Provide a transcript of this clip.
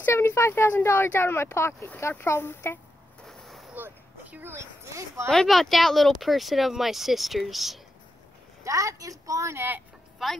$75,000 out of my pocket. You got a problem with that? Look, if you really did buy What about that little person of my sister's? That is Bonnet from Five.